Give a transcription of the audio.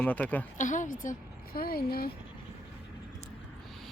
Ona taka. Aha, widzę. Fajna.